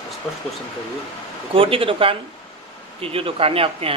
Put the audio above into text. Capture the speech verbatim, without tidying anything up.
स्पष्ट क्वेश्चन करिए। कोटी की दुकान की जो दुकानें आपके यहाँ।